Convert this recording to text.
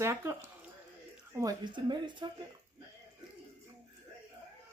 2nd. Oh, wait, is it May the 2nd?